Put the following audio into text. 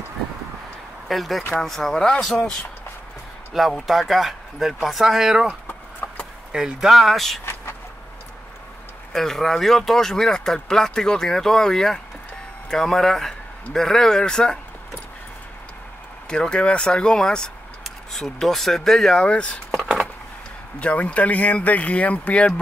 El descansabrazos, la butaca del pasajero, el dash, el radio touch, mira, hasta el plástico tiene todavía, cámara de reversa. Quiero que veas algo más, sus dos sets de llaves, llave inteligente, guía en piel.